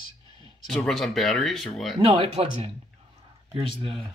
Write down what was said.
So it runs on batteries or what? No, it plugs in. Here's the.